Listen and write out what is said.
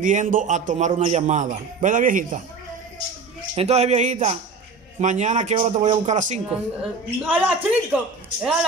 A tomar una llamada. ¿Verdad, viejita? Entonces, viejita, mañana, ¿qué hora te voy a buscar? A las 5. A las 5.